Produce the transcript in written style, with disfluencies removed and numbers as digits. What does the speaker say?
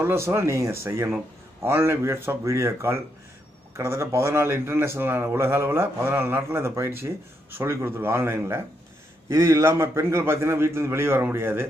சொல்ல சொல்ல நீங்கள் செய்யணும். Online WhatsApp video call கிட்டத்தட்ட 14 இன்டர்நேஷ்னல் உலக அளவில் 14 நாட்டில் இந்த பயிற்சி சொல்லிக் கொடுத்துருக்கோம் ஆன்லைனில். இது இல்லாமல் பெண்கள் பார்த்தீங்கன்னா வீட்டிலேருந்து வெளியே வர முடியாது.